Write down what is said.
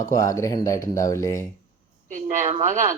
ആഗ്രഹം ഉണ്ടായിട്ടുണ്ടാവില്ലേ? പിന്നെ മക.